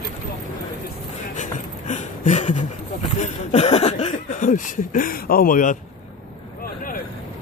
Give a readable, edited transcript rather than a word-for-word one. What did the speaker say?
Oh shit. Oh my god. Oh no.